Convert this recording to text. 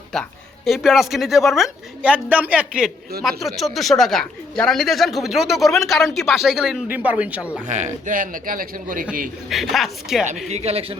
এই পেয়ার আজকে নিতে পারবেন একদম এক রেট, মাত্র 1400 টাকা। যারা নিতে চান খুবই দ্রুত করবেন, কারণ কি বাসায় গেলে ডিম পারবো ইনশাল্লাহ। হ্যাঁ, দেখেন না কালেকশন করি কি। আজকে আমি কি কালেকশন।